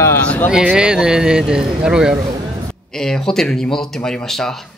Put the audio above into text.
ええねえねえねえ、やろうやろう。ホテルに戻ってまいりました。